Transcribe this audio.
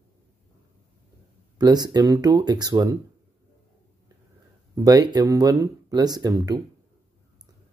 plus m2 x1 by m1 plus m2.